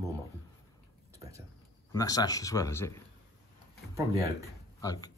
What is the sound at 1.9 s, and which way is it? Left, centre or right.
Speech, centre.